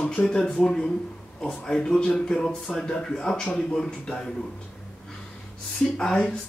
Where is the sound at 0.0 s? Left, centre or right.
Left.